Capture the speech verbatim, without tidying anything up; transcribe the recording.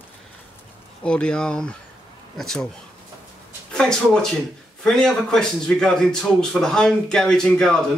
or the arm at all. Thanks for watching. For any other questions regarding tools for the home, garage and garden,